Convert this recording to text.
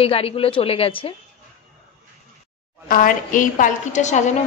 এই গাড়িগুলো চলে গেছে। আর এই পালকিটা সাজানো।